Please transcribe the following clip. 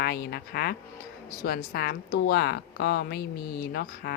นะคะ ส่วน 3 ตัวก็ไม่มีเนาะค่ะ